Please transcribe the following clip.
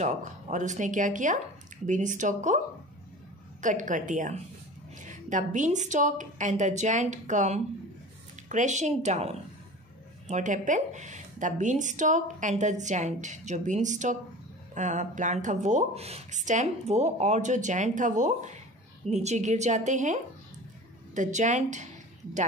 और उसने क्या किया? बीनस्टॉक को कट कर दिया। The beanstalk and the giant come crashing down. What happened? The beanstalk and the giant, जो बीनस्टॉक प्लांट था वो स्टेम वो और जो जायंट था वो नीचे गिर जाते हैं। The giant.